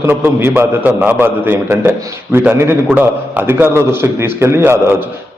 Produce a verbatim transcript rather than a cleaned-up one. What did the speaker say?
మీ బాధ్యత, నా బాధ్యత ఏమిటంటే వీటన్నిటిని కూడా అధికారుల దృష్టికి తీసుకెళ్లి ఆ.